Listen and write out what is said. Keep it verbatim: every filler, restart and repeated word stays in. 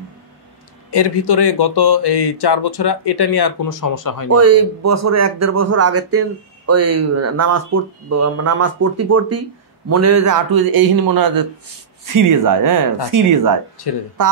এর ভিতরে গত এই চার বছরে এটা নিয়ে আর কোনো সমস্যা হয়নি? ওই বছরে এক দেড় বছর আগের দিন ওই নামাজ পড় নামাজ পড়তে পড়তেই মনে হয় যে আটু এইখানে মনে হয় যে ছিঁড়ে যায়, হ্যাঁ ছিঁড়ে যায়। ছেড়ে।